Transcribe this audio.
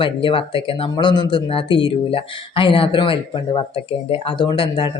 വലിയ വത്തക്ക നമ്മളൊന്നും തിന്നാൽ തീരൂല, അതിനത്രയും വലിപ്പമുണ്ട് വത്തക്കേന്റെ. അതുകൊണ്ട് എന്താ?